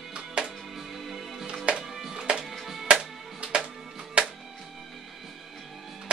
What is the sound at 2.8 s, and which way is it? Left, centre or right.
Music, right.